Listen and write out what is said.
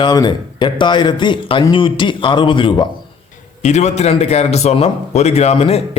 ഗ്രാമിന് 8,560 രൂപ. 22 ക്യാരറ്റ് സ്വർണം ഒരു ഗ്രാമിന്.